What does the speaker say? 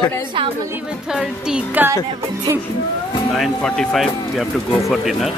Shamali with her tikka and everything. 9:45 we have to go for dinner.